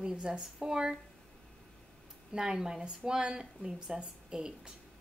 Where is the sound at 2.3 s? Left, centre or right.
Centre.